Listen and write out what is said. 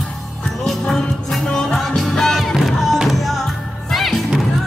このトンチのなんだ。